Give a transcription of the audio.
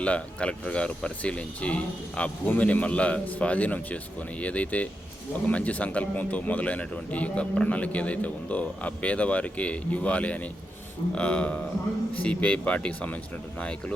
జిల్లా కలెక్టర్ గారు పరిశీలించి ఆ భూమిని మళ్ళా స్వాధీనం చేసుకొని ఏదైతే ఒక మంచి సంకల్పంతో మొదలైనటువంటి యొక్క ప్రణాళిక ఏదైతే ఉందో ఆ పేదవారికి ఇవ్వాలి అని సిపిఐ పార్టీకి సంబంధించినటువంటి నాయకులు.